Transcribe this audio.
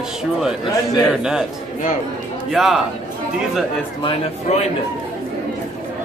Schule ist sehr nett. No. Ja, diese ist meine Freundin.